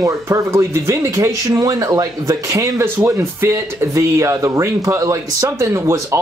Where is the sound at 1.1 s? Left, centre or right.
Right.